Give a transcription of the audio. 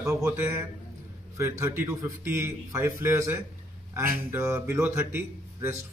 Above होते हैं, फिर 30 to 50 5 flares है and below 30 rest.